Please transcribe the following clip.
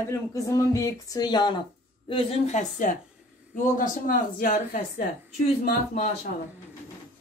Nə bilim, qızımın bir qıçığı yanıb. Özüm xəstə. Yoldaşımın ağciyarı xəstə. 200 manat maaş alır.